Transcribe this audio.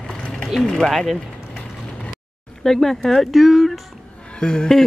He's riding. Like my hat, dudes.